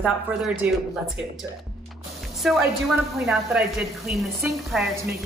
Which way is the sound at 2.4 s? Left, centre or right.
Centre.